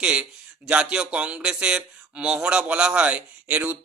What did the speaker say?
জাতীয় কংগ্রেসের মহড়া বলা হয়? এর